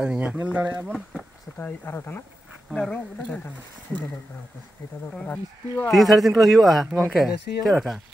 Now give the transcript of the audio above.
ᱧᱮᱞ ᱫᱟᱲᱮᱭᱟᱜᱼᱟ ᱵᱚᱱ᱾ ᱥᱮᱛᱟᱜ ᱟᱨᱚ ᱴᱟᱱᱟ᱾ 3-3.5 ᱠᱤᱞᱳ ᱦᱩᱭᱩᱜᱼᱟ ᱜᱚᱢᱠᱮ, ᱪᱮᱫ ᱞᱮᱠᱟ?